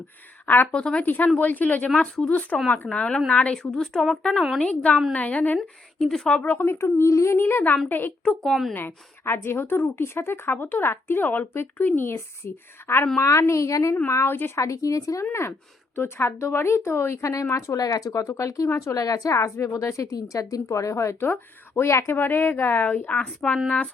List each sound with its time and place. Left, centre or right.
0.4 s a woman's voice: left
0.7 s speech: centre
1.0 s speech: left
3.6 s speech: centre
4.6 s speech: left
6.0 s speech: centre
6.4 s speech: left
8.2 s speech: centre
8.7 s speech: left
13.1 s speech: left
15.2 s speech: left; by 23.9 s centre